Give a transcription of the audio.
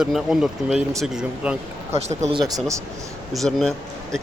Üzerine 14 gün ve 28 gün rank kaçta kalacaksanız üzerine.